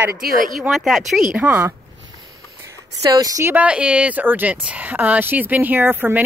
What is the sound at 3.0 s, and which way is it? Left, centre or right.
Speech, right.